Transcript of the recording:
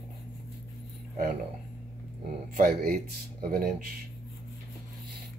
I don't know, 5/8 of an inch.